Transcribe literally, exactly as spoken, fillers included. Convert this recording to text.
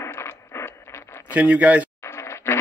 Can you guys?